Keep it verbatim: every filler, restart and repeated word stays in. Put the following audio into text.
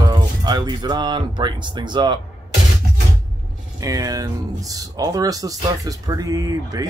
So I leave it on, brightens things up, and all the rest of the stuff is pretty basic.